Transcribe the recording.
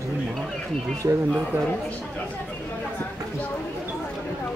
माँ घुस जाएगा अंदर क्या रे?